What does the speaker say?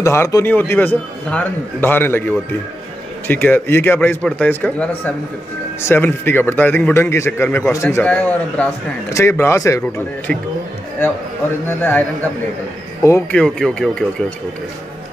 धार तो नहीं होती वैसे? धार नहीं। धार नहीं लगी होती, ठीक है। ये क्या प्राइस पड़ता है इसका? ये वाला 750 का। 750 का पड़ता है। I think wooden के चक्कर में कॉस्टिंग ज़्यादा है। और ब्रास का हैंडल। अच्छा, ये ब्रास है टोटल, ठीक। ओरिजिनल आयरन का ब्लेड है। Okay okay okay okay okay okay okay.